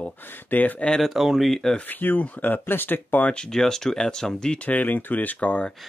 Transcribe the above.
They have added only a few plastic parts just to add some detailing to this car.